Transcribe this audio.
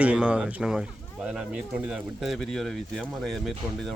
மகாகிருஷ்ணன் கோயில். அதை நான் மேற்கொண்டு இதை விட்டது பெரிய ஒரு விஷயம். ஆனால் இதை மேற்கொண்டு இதை.